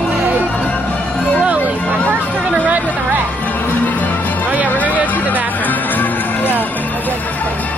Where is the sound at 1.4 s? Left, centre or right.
Right.